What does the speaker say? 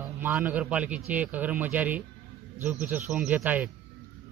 महानगरपालिकेचे कर्मचारी झोपीचं सोंग घेत आहेत.